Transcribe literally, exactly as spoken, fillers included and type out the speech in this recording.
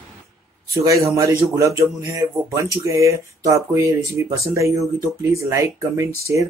So guys, हमारे जो गुलाब जामुन है वो बन चुके हैं। तो आपको ये रेसिपी पसंद आई होगी तो please like, comment, share.